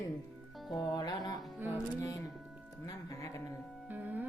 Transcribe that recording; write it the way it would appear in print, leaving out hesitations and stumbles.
พอแล้วเนาะพอพ่อใหญ่น่ะต้องนำหากันนั่นแหละ อืม